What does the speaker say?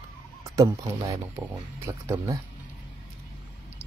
ខ្ទឹមផងដែរបងប្អូន ស្លឹកខ្ទឹមណា។